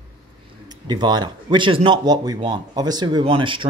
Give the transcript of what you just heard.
divider, which is not what we want. Obviously, we want to